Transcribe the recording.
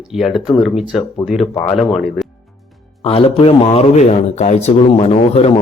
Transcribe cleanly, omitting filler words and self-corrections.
ഈ അടുത്ത് നിർമ്മിച്ച പുതിയൊരു പാലമാണിത്. ആലപ്പുഴ മാറുകയാണ്, കാഴ്ചകളും മനോഹരമാണ്.